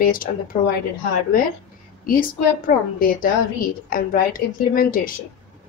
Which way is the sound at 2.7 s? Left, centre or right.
Left.